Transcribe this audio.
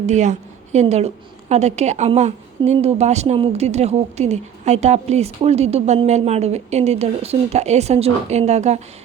ಇದ್ದೀಯಾ ಎಂದಳು. ಅದಕ್ಕೆ ಅಮ್ಮ ನಿಂದು ಭಾಷಣ ಮುಗ್ದಿದ್ರೆ ಹೋಗ್ತೀನಿ ಆಯ್ತಾ ಪ್ಲೀಸ್, ಉಳಿದಿದ್ದು ಬಂದಮೇಲೆ ಮಾಡುವೆ ಎಂದಿದ್ದಳು ಸುನೀತಾ. ಏ ಸಂಜು ಎಂದಾಗ.